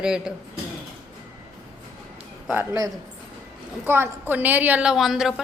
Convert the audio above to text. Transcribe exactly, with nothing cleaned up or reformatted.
Rate పర్లేదు. కొన్ని ఏరియాల్లో వంద రూపాయలు.